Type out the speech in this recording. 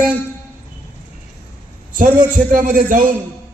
सर्व क्षेत्रामध्ये जाऊन.